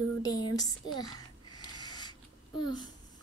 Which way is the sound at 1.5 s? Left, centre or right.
Centre.